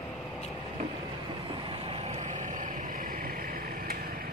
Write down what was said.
(no speech)